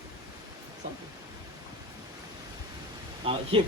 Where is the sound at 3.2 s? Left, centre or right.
Centre.